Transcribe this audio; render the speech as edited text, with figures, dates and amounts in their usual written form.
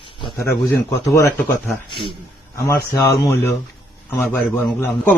কথাটা বুঝেন, কত বড় একটা কথা। আমার সওয়াল মূল্য আমার বাড়ি বড়।